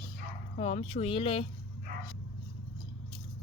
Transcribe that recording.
หอมฉุยเลย